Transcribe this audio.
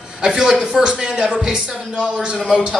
I feel like the first man to ever pay $7 in a Motel.